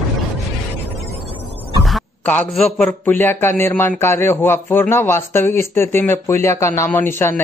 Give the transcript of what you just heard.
कागजों पर पुलिया का निर्माण कार्य हुआ पूर्ण, वास्तविक स्थिति में पुलिया का नामो निशान।